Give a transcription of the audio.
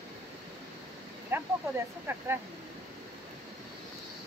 Gran poco de azúcar traje.